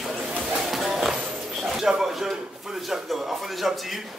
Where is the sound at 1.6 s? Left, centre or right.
Centre.